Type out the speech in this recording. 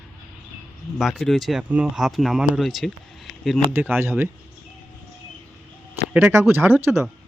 বাকি রয়েছে, এখনও হাফ নামানো রয়েছে, এর মধ্যে কাজ হবে। এটা কাকু ঝাড় হচ্ছে তো?